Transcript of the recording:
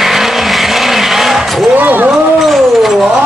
โอ้โห